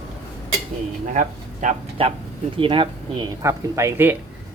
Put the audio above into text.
นี่นะครับ จับทีนะครับ นี่พับขึ้นไปที่